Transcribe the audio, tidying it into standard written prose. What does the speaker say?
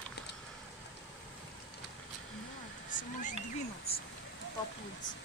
Да, это все может двинуться и поплыть.